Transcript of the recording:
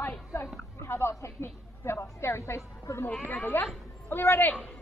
Right, so we have our technique, we have our scary face, put them all together, yeah? Are we ready?